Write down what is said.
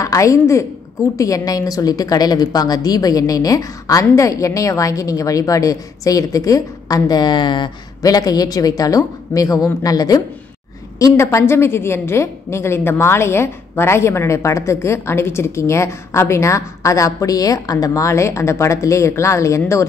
5 கூட்டு எண்ணெய்னு சொல்லிட்டு கடையில் விற்பாங்க, தீப எண்ணெய்னு. அந்த எண்ணெயை வாங்கி நீங்கள் வழிபாடு செய்கிறதுக்கு அந்த விளக்கை ஏற்றி வைத்தாலும் மிகவும் நல்லது. இந்த பஞ்சமி திதி அன்று நீங்கள் இந்த மாலையை வராகியம்மனுடைய படத்துக்கு அணிவிச்சிருக்கீங்க அப்படின்னா அது அப்படியே அந்த மாலை அந்த படத்திலே இருக்கலாம். அதில் எந்த ஒரு